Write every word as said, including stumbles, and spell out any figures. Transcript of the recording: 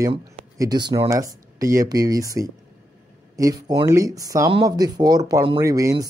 It is known as T A P V C. If only some of the four pulmonary veins